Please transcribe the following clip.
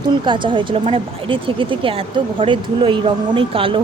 তুল কাচা হয়েছিল, মানে বাইরে থেকে থেকে এত ঘরে ধুলো, এই রঙগুলোই কালো।